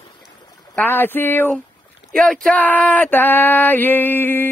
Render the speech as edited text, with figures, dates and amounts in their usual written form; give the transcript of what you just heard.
Tasiw yo cha ta yi.